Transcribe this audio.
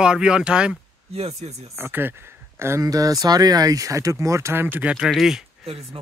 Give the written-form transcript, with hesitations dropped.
Are we on time? Yes. Okay. And sorry, I took more time to get ready. There is no